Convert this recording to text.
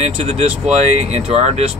Into the display, into our display.